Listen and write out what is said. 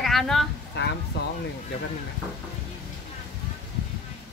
เอาเนาะ 3 2 1 เดี๋ยวแป๊บนึงนะ